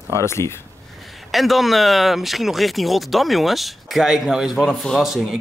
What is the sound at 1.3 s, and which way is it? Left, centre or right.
Speech, centre.